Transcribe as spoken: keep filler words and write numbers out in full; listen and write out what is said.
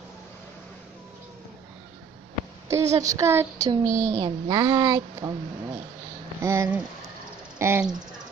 Please subscribe to me and like for me. And and.